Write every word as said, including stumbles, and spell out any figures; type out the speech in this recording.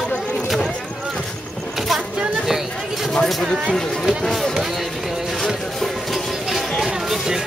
মাকে প্রদক্ষিণ।